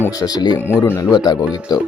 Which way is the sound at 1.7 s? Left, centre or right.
Left.